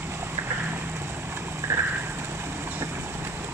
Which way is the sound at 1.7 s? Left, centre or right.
Right.